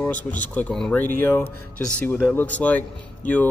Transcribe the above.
We'll just click on radio just to see what that looks like. You'll